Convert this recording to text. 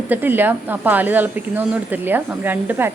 എടുത്തിട്ടില്ല, ആ പാല് തിളപ്പിക്കുന്നതൊന്നും എടുത്തിട്ടില്ല. രണ്ട് പാക്കറ്റ്.